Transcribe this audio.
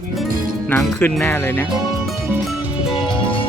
น้ำขึ้นแน่เลยเนี่ย